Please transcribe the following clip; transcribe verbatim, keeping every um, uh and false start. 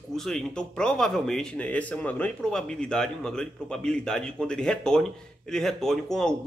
Curso aí. Então, provavelmente, né, essa é uma grande probabilidade, uma grande probabilidade de quando ele retorne, ele retorne com algum